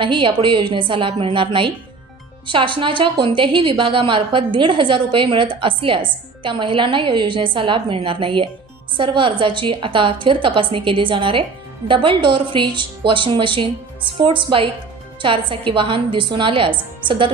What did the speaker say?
यापुढे योजनेचा लाभ मिळणार नाही. शासनाच्या कोणत्याही विभागामार्फत 1,500 रुपये मिळत असल्यास त्या महिलांना या योजनेचा लाभ मिळणार नाहीये. सर्व अर्जाची आता फेर तपासणी केली जाणार आहे. Double door fridge, washing machine, sports bike, चारचाकी वाहन दिसून आल्यास सदर.